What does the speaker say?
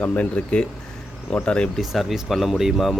Complaint இருக்குது, மோட்டாரை எப்படி சர்வீஸ் பண்ண முடியுமா?